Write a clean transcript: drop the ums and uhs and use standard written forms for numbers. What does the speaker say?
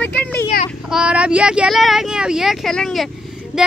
Wicket लिया और अब ये अकेले रह गए, अब ये खेलेंगे।